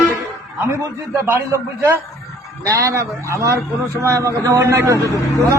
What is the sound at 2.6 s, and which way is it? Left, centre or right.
A man's voice, right.